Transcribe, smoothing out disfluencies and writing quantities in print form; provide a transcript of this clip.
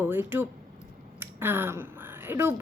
একটু একটু।